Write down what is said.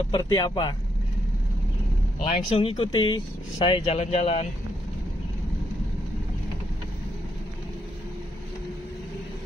Seperti apa? Langsung ikuti saya jalan-jalan.